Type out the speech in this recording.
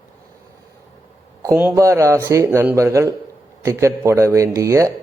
கும்ப ராசி நண்பர்கள் டிக்கெட் போட வேண்டிய